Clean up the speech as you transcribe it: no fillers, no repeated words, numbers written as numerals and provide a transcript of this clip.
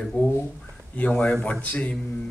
이 영화의 멋짐.